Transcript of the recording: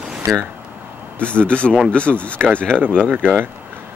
Here. This guy's ahead of the other guy.